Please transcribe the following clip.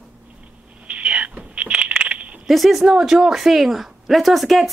Yeah. This is no joke thing. Let us get